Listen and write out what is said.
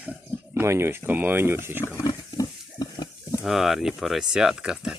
Манюська, манюсечка моя. Гарні поросятка в тебе.